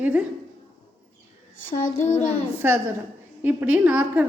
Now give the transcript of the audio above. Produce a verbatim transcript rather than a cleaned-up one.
இது? சதுரம். சதுரம். இப்படி நாற்கர.